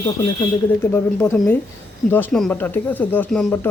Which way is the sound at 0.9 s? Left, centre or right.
Centre.